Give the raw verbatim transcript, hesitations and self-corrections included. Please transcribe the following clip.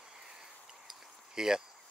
Here.